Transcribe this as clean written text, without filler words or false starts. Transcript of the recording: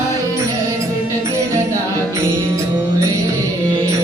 छुटतील दागे तोरे.